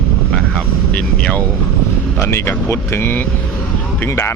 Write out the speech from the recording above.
นะครับ ดินเหนียว ตอนนี้ก็ขุดถึงด่าน